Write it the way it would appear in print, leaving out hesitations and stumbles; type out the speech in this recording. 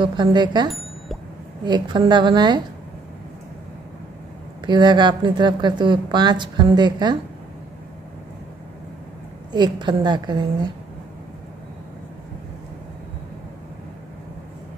फंदे का एक फंदा बनाए, फिर धागा अपनी तरफ करते हुए 5 फंदे का एक फंदा करेंगे।